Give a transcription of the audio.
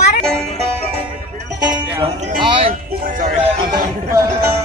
Hi. Sorry.